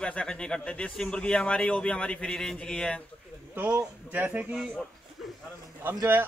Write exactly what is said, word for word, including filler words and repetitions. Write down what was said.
पैसा खर्च नहीं करते। देसी मुर्गी है हमारी, वो भी हमारी फ्री रेंज की है। तो जैसे कि हम जो है।